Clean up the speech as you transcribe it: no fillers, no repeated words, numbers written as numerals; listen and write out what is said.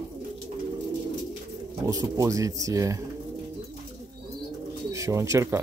O supoziție și o încercare.